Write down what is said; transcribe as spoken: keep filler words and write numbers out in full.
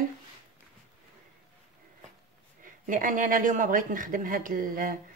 لاني أنا اليوم بغيت نخدم هاد.